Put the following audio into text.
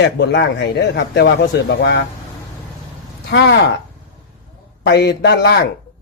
กบนล่างให้เด้อครับ แต่ว่าพ่อเสริฐบอกว่า ถ้า ไปด้านล่าง